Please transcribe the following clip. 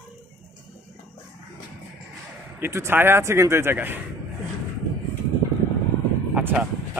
একটু ছায়া আছে কিন্তু এই জায়গায়। আচ্ছা।